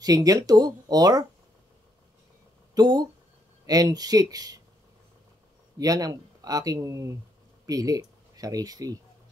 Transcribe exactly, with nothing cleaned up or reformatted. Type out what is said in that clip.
Single two or two and six. Yan ang aking pili sa race three.